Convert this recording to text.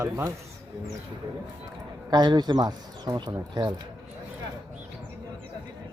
মাছ। কাহির হয়েছে মাছ, সমস্যা নেই, খেয়াল।